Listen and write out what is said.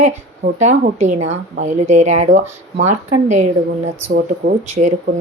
హుటాహుటిన బయలుదేరాడు. మార్కండేయుడు ఉన్న చోటుకు చేరుకున్నాడు.